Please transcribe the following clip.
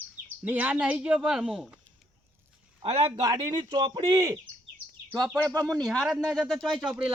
નિહાર નહીં ગયો પણ હું. અરે, ગાડીની ચોપડી. ચોપડે પણ હું નિહાર જ નહીં જતો, ચોય ચોપડી.